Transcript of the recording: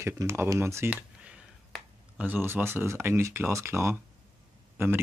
Kippen. Aber man sieht, also das Wasser ist eigentlich glasklar, wenn man die